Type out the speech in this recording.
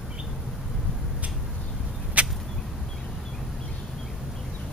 (no speech)